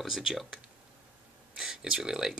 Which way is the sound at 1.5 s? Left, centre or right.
Centre.